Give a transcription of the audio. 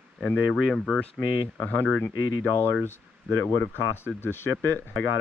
And they reimbursed me $180 that it would have costed to ship it. I got